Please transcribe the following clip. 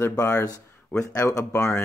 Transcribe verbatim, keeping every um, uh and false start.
Bars without a bar.